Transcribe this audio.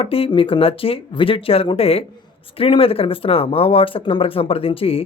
మీకు నచ్చి విజిట్ చేయాలనుకుంటే స్క్రీన్ మీద కనిపిస్తున్న మా వాట్సాప్ నెంబర్కి సంప్రదించి.